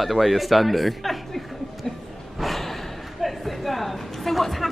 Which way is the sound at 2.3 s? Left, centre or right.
Centre.